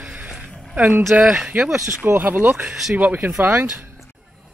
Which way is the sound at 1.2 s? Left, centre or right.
Centre.